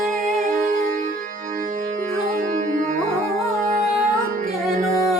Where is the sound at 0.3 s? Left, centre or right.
Right.